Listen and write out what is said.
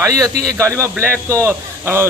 ગાડી હતી, એ ગાડીમાં બ્લેક.